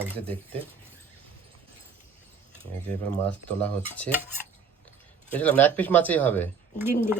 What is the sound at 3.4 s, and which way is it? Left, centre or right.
Speech, centre.